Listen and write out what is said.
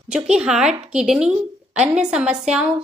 जो कि heart, kidney, अन्य समस्याओं।